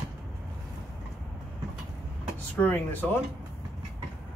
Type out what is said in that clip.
Screwing this on.